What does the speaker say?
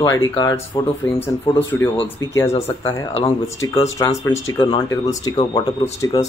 ID cards, photo frames and photo studio works भी किया जा सकता है, along with stickers, transparent sticker, non tearable sticker, waterproof stickers.